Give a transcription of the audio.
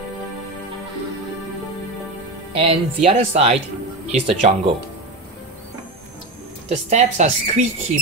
And the other side is the jungle. The steps are squeaky.